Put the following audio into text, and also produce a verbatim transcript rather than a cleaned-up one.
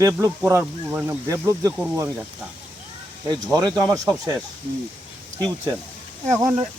Develop করার মানে develop যে করবো আমি ঘাসটা, এই ঝড়ে তো আমার সব শেষ। কি বুঝছেন? এখন।